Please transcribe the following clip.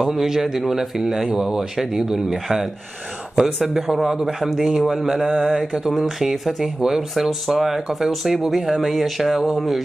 وهم يجادلون في الله وهو شديد المحال. ويسبح الرعد بحمده والملائكة من خيفته ويرسل الصواعق فيصيب بها من يشاء وهم.